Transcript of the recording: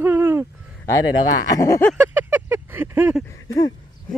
Đấy, để được ạ.